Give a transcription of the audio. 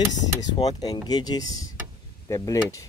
This is what engages the blade.